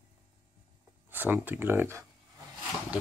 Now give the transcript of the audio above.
Centigrade.